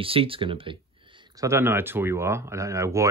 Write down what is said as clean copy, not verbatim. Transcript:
Seat's going to be. Because I don't know how tall you are. I don't know why.